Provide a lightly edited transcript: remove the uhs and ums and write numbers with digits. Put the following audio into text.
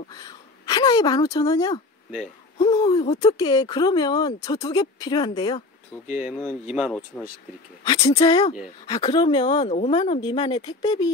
하나에 15,000원이요? 네. 어머, 어떡해. 그러면 저 두 개 필요한데요. 두 개면 25,000원씩 드릴게요. 아, 진짜요? 예. 아, 그러면 5만 원 미만의 택배비.